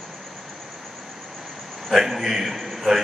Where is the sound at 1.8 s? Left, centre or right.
Centre.